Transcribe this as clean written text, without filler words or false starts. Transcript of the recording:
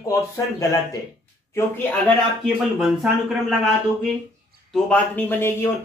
option गलत है, क्योंकि अगर आप केवल वंशानुक्रम लगा दोगे तो बात नहीं बनेगी और